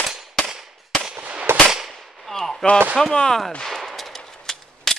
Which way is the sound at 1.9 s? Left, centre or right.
Centre.